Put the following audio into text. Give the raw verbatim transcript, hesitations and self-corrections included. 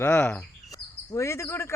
వైదికుడు.